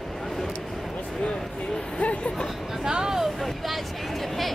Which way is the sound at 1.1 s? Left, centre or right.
Left.